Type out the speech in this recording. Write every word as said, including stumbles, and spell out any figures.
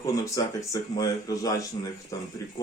Рахунок всяких цих моїх ржачних там приколів.